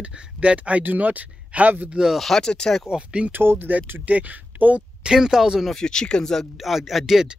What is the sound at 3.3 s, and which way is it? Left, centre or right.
Speech, right.